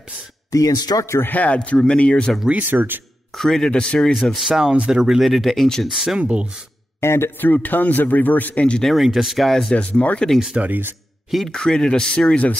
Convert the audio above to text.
The instructor had, through many years of research, created a series of sounds that are related to ancient symbols. And through tons of reverse engineering disguised as marketing studies, he'd created a series of